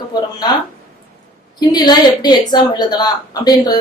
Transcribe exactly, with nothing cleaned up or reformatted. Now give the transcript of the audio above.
போறோம்னா ஹிந்தில எப்படி எக்ஸாம் எழுதலாம் அப்படின்றது.